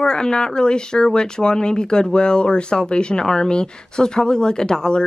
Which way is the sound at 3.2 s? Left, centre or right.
Left.